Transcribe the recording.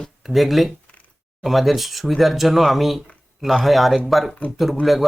দেখলে। তোমাদের সুবিধার জন্য আমি না হয় আরেকবার উত্তরগুলো একবার।